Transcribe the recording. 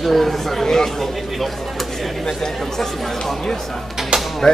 Du matin comme ça, c'est vachement mieux ça.